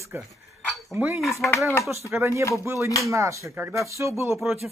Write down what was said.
Мы, несмотря на то, что когда небо было не наше, когда все было против.